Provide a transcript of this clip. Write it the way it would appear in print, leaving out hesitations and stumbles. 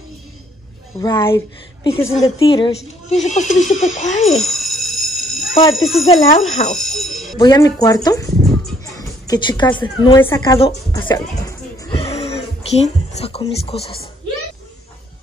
Right, because in the theaters, you're supposed to be super quiet. But this is a loud house. Voy a mi cuarto. Que, chicas, no he sacado. O sea, ¿quién sacó mis cosas?